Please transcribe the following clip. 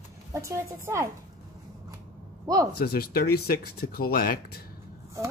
Let's see what's inside. Whoa. It says there's 36 to collect.